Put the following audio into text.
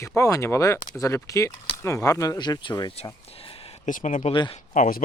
Пагонів, але залюбки, ну, гарно живцюється. Десь в мене були. А, ось.